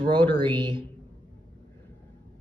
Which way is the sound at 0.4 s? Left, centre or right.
Right.